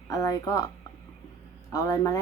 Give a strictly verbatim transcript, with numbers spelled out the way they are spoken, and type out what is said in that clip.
อะไรก็ เอาอะไรมาแล